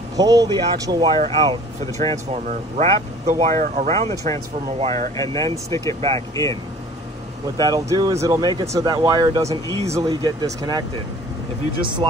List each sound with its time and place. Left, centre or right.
0.1 s speech: centre
5.1 s speech: centre
5.9 s speech: right
6.3 s speech: centre
7.5 s speech: centre
11.8 s speech: centre